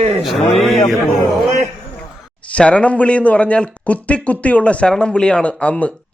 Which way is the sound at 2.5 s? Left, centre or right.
Left.